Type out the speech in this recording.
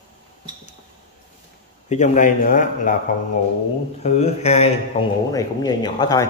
Phía trong đây nữa là phòng ngủ thứ hai, phòng ngủ này cũng nhỏ nhỏ thôi.